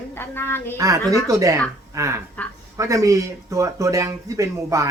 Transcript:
ด้านหน้านี้ ตัวนี้ตัวแดง ค่ะ ก็จะมีตัวแดงที่เป็น mobile.